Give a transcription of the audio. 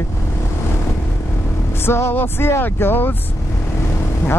So we'll see how it goes.